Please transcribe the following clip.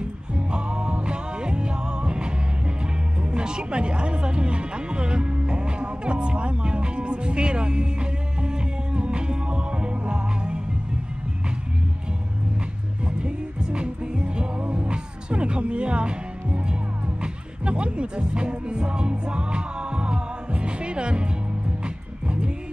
Okay. Und dann schiebt man die eine Seite mehr in die andere. Immer zweimal, so ein bisschen federn. Und dann kommen wir nach unten mit den Händen. Ein bisschen federn.